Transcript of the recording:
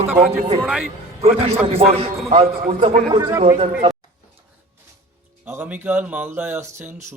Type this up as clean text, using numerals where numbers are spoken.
কংগ্রেসের প্রতিষ্ঠা দিবস আজ উদযাপন করছে 2000। আগামীকাল মালদায় আসছেন।